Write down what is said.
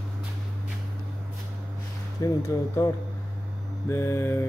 Tiene introductor de